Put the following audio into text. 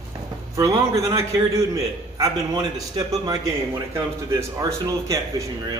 For longer than I care to admit, I've been wanting to step up my game when it comes to this arsenal of catfishing reels.